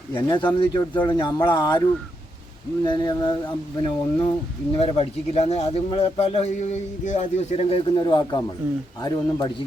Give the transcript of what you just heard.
എന്നെ സംബന്ധിച്ചിടത്തോളം നമ്മളാരും പിന്നെ ഒന്നും ഇന്നുവരെ പഠിച്ചിട്ടില്ല എന്ന് അത് നമ്മളെ പല ഇത് അധികം സ്ഥിരം കേൾക്കുന്ന ഒരു വാക്കാണ്. നമ്മൾ ആരും ഒന്നും പഠിച്ചിട്ടില്ല.